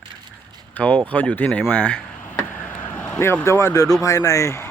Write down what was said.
เขาอยู่ที่ไหนมา นี่ครับแต่ว่าเดี๋ยวดูภายใน